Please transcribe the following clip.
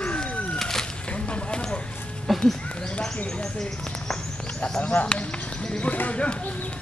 Tatang sa.